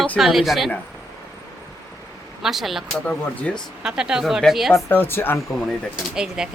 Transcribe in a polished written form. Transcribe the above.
Collection. মাশাআল্লাহ, হাতাটাও gorgeous, হাতাটাও gorgeous. Back পার্টটা হচ্ছে আনকমন, এই দেখেন। এই যে দেখেন।